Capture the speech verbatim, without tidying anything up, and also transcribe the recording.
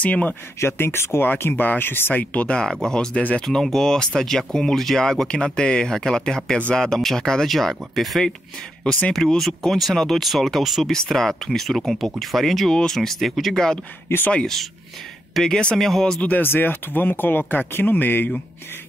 Cima, já tem que escoar aqui embaixo e sair toda a água. A rosa do deserto não gosta de acúmulo de água aqui na terra, aquela terra pesada, encharcada de água, perfeito? Eu sempre uso condicionador de solo, que é o substrato. Misturo com um pouco de farinha de osso, um esterco de gado e só isso. Peguei essa minha rosa do deserto, vamos colocar aqui no meio.